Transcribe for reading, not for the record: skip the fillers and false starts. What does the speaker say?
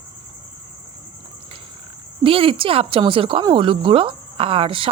দিয়ে দিচ্ছি হাফ চামচের কম হলুদ গুঁড়ো আর।